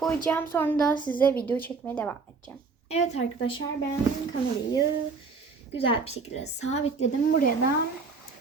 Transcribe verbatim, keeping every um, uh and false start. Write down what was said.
Koyacağım. Sonra da size video çekmeye devam edeceğim. Evet arkadaşlar, ben kamerayı güzel bir şekilde sabitledim. Buraya da